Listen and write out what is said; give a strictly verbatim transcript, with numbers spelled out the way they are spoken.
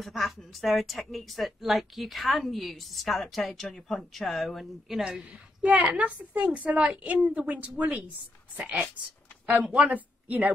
The patterns, there are techniques that, like, you can use the scalloped edge on your poncho, and you know. Yeah, and that's the thing. So, like, in the Winter Woolies set, um, one of, you know,